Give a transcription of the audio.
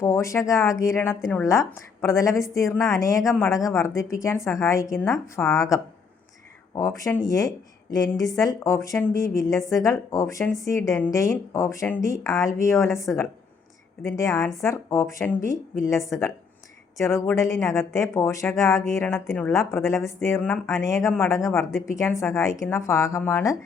പോഷകാഗിരണത്തിനുള്ള പ്രതലവിസ്തീർണം അനേകം മടങ്ങ് വർദ്ധിപ്പിക്കാൻ സഹായിക്കുന്ന ഭാഗം? Option A lenticel, option B വില്ലസുകൾ, option C dentine, option D ആൽവിയോലസുകൾ. ഇതിൻ്റെ answer option B വില്ലസുകൾ. ചെറുകുടലിനകത്തെ പോഷകാഗിരണത്തിനുള്ള പ്രതലവിസ്തീർണം അനേകം മടങ്ങ് വർദ്ധിപ്പിക്കാൻ സഹായിക്കുന്ന ഭാഗമാണ്.